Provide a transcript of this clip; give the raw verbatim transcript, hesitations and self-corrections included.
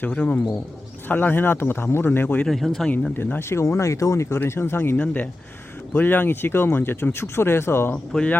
그러면 뭐 산란해 놨던 거 다 물어내고 이런 현상이 있는데, 날씨가 워낙에 더우니까 그런 현상이 있는데, 벌량이 지금은 이제 좀 축소를 해서 벌량.